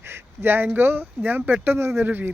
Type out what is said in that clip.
ജാങ്കോ, ഞാൻ പെട്ടെന്ന് പറഞ്ഞൊരു ഫീൽ.